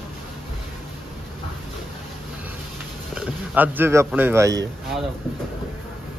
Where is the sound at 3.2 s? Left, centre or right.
Centre.